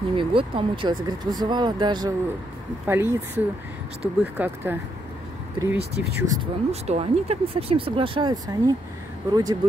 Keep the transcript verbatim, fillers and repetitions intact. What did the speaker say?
Ними год помучилась, говорит, вызывала даже полицию, чтобы их как-то привести в чувство. Ну что, они так не совсем соглашаются, они вроде бы.